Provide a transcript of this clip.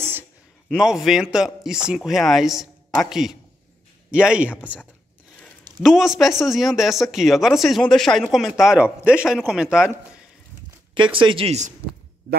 R$ 95 aqui. E aí, rapaziada? Duas peçazinhas dessa aqui. Agora vocês vão deixar aí no comentário, ó. Deixa aí no comentário. O que que vocês dizem?